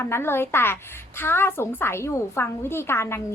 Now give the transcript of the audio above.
นั้นเลย แต่ถ้าสงสัยอยู่ฟังวิธีการดัง